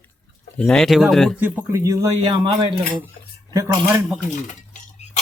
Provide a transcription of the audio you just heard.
એના હેઠે ઉતરે. ઊંટથી પકડી ગયું તો એ આમ આવે એટલે ઠેકડો મારીને પકડી ગયું.